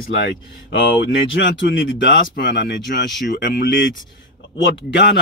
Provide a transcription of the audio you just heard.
Like Nigerian too need the diaspora and Nigerian should emulate what Ghana.